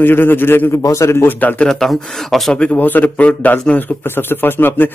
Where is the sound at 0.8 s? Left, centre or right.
Left.